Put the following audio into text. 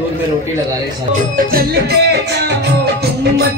में रोटी लगा रहे साथ। चल के जाओ तुम।